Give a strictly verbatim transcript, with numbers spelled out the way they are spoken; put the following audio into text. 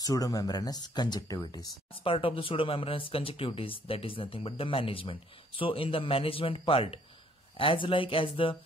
Pseudomembranous conjunctivitis. Last part of the pseudomembranous conjunctivitis, that is nothing but the management. So in the management part, as like as the